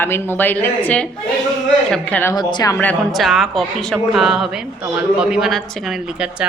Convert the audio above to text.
আমিন mobile দেখছে, সব খেলা হচ্ছে। আমরা এখন চা কফি সব খাওয়া হবে। তো আমার কফি বানাচ্ছে, এখানে লিকার চা।